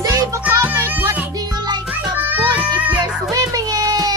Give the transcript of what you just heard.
Leave a comment what do you like some food if you're swimming in.